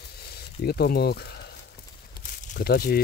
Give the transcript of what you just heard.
이것도 뭐 그다지.